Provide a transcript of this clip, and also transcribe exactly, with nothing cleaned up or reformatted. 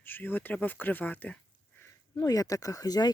Що його треба вкривати. Ну, я така хазяйка.